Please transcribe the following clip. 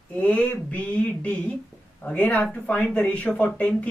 ABD. Again, I have to find the ratio for tan.